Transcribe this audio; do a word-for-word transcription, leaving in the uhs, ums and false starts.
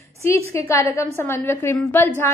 Seeds के कार्यक्रम समन्वयक रिम्पल झा।